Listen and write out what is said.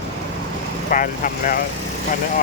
ปลาทำแล้วปลาเนื้ออ่อน